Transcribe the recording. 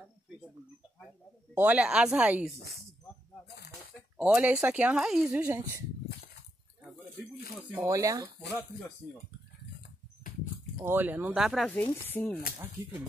Olha as raízes. Olha, isso aqui é uma raiz, viu, gente? Olha. Olha, não dá pra ver em cima.